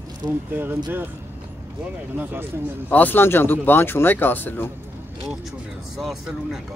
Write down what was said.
Տուն տեղ այնտեղ, գնանք հասնենք մեր։ Ասլան ջան, դուք բան չունեք ասելու։ Ով չունի, սա ասել ունենք։